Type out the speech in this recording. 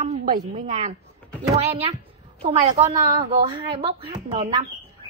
170 ngàn. Nhiều em nhá. Thùng này là con G2 Box HN5.